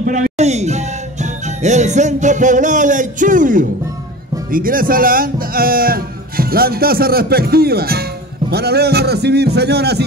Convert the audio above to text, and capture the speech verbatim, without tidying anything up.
El centro poblado de Aychuyo ingresa la, eh, la antaza respectiva para luego recibir, señoras y